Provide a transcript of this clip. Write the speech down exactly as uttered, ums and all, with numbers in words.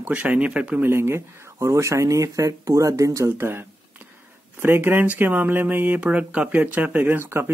आपको shiny effect भी मिलेंगे और वो शाइनी इफेक्ट पूरा दिन चलता है। फ्रेग्रेंस के मामले में ये प्रोडक्ट काफ़ी अच्छा है, फ्रेग्रेंस काफ़ी।